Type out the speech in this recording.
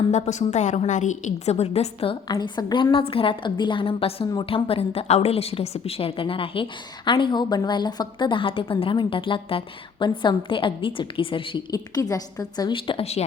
आंब्यापासून तयार होणारी एक जबरदस्त आणि सगळ्यांनाच घरात अगदी लहानांपासून मोठ्यांपर्यंत आवडेल अशी रेसिपी शेअर करणार आहे. आणि हो, बनवायला फक्त 10 ते 15 मिनिटात लागतात, पण संपते अगदी चुटकीसरशी, इतकी जास्त चविष्ट अशी.